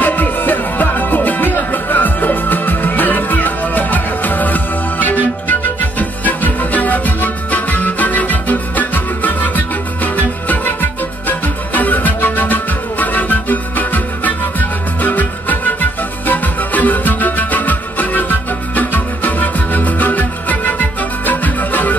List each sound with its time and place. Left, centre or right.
0.0 s music: left